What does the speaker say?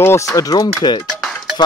Course, a drum kit.